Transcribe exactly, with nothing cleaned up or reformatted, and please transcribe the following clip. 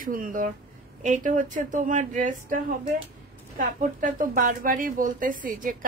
সুন্দর। এইটা হচ্ছে তোমার ড্রেসটা হবে। কাপড়টা তো বারবারই বলতেছি যে।